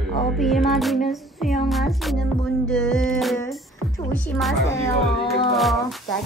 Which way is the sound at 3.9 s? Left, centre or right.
Centre.